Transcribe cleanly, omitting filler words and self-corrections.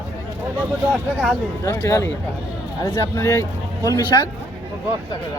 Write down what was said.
10 টাকা হালি। 10 টাকা হালি। আর এই যে আপনার এই কলমি শাক? 10 টাকা।